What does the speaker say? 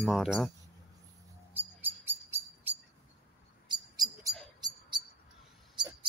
Marea.